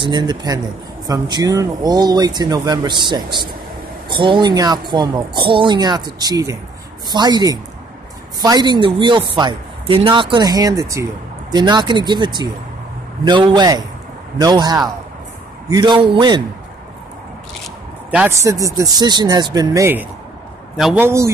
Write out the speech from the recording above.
An independent from June all the way to November 6th, calling out Cuomo, calling out the cheating, fighting the real fight. They're not going to hand it to you. They're not going to give it to you. No way. No how. You don't win. That's the decision has been made. Now, what will